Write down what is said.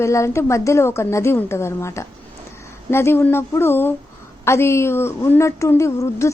వెళ్ళాలంటే మధ్యలో ఒక నది ఉంటుంది అన్నమాట. నది ఉన్నప్పుడు అది ఉన్నట్టుండి వృద్ధు.